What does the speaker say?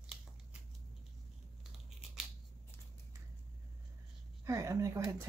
All right, I'm gonna go ahead and